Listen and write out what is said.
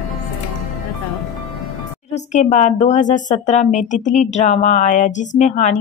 फिर उसके बाद 2017 में तितली ड्रामा आया, जिसमें हानिया।